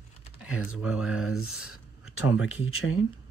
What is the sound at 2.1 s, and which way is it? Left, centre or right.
Speech, left.